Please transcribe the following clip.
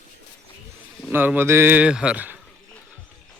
नर्मदे हर.